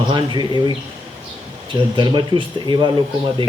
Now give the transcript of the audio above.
મહાન છે એવી ધર્મચુસ્ત એવા લોકોમાં.